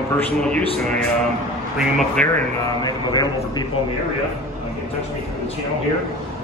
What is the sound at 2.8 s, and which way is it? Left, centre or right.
Speech, centre.